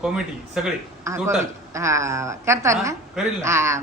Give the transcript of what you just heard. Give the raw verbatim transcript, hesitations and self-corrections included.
Comedy सगळे total. हा, comedy. हा, करतात ना? करील ना. हा.